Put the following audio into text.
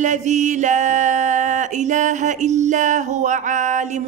الذي لا إله إلا هو عالم.